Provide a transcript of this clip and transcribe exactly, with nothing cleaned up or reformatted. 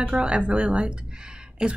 Girl I've really liked is.